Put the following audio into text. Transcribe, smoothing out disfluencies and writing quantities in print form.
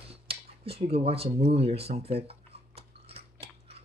Wish we could watch a movie or something.